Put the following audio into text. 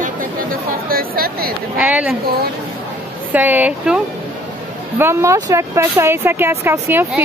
Eu faço 2,70. É. Certo. Vamos mostrar aqui, pessoal. Esse aqui é as calcinhas.